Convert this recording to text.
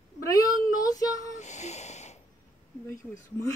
Brian, no seas así. Ay, hijo de su madre.